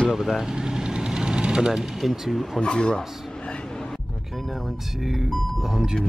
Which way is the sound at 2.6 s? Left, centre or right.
Left.